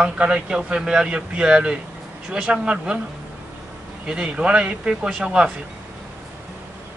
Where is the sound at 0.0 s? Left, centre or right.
Centre.